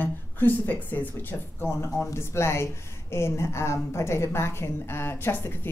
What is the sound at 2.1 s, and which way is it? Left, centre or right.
A woman's voice, left.